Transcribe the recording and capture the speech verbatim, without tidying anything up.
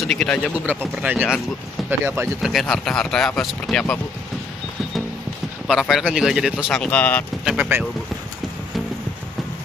Sedikit aja beberapa pertanyaan, Bu. Tadi apa aja terkait harta-harta apa seperti apa, Bu? Pak Rafael kan juga jadi tersangka T P P U, Bu.